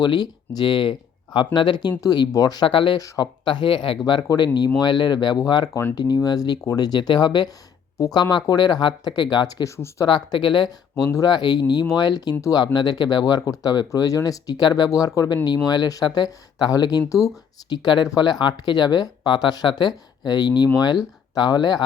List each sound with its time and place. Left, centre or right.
0.0 s speech: left
2.6 s speech: left
3.0 s speech: left
9.6 s speech: left
10.1 s speech: left
10.9 s speech: left
17.7 s speech: left